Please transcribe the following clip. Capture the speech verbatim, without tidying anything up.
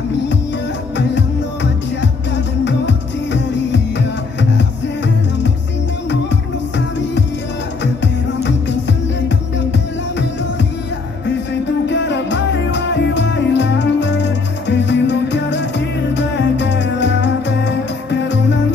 Mía, bailando bachata de noche y de día. Hacer el amor sin amor no sabía, pero a mi canción le cambiaste la melodía. Y si tú quieres, bye, bye, bailame. Y si no quieres irte, quédate. Quiero una.